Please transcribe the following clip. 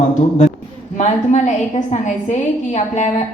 मानतो. मला तुम्हाला एकच सांगायचं आहे की आपल्या.